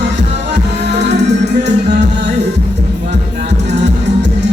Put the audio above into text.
ตะวันเมืองไทยว่าดา